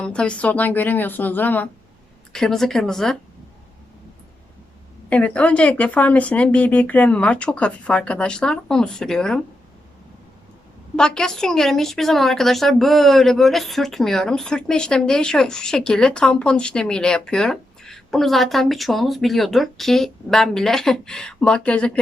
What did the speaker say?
Tabii siz oradan göremiyorsunuzdur ama kırmızı kırmızı. Evet, öncelikle Farmasi'nin BB kremi var. Çok hafif arkadaşlar. Onu sürüyorum. Makyaj süngerimi hiçbir zaman arkadaşlar böyle böyle sürtmüyorum. Sürtme işlemi değil, şu şekilde tampon işlemiyle yapıyorum. Bunu zaten birçoğunuz biliyordur ki ben bile makyajda.